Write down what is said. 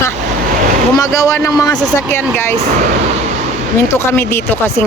Gumagawa ng mga sasakyan, guys. Minto kami dito kasi.